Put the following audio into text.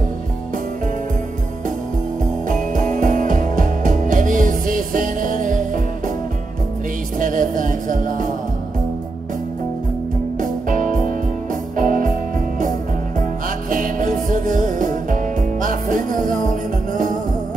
If you see Saint Annie, please tell her thanks a lot. I can't move so good, my fingers on in the numb.